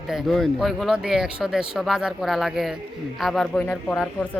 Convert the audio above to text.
দেয়, ওইগুলো দিয়ে 100-150 বাজার করা লাগে, আবার বোনের পড়ার খরচ।